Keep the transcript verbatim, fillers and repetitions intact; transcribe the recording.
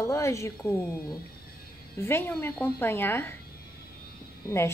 Zoológico. Venham me acompanhar nesta.